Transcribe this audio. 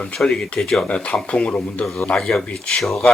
초록이 되죠. 단풍으로 물들어서 낙엽이 지어가.